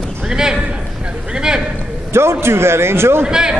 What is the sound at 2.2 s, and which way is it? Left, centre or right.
A man's voice, right.